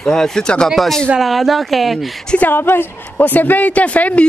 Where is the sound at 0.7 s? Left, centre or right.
Centre.